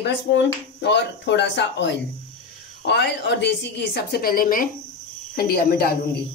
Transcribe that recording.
Tablespoon और थोड़ा सा ऑयल और देसी घी सबसे पहले मैं हंडिया में डालूंगी।